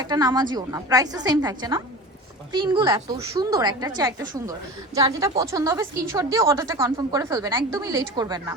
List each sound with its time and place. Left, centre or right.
0.0 s a woman's voice: centre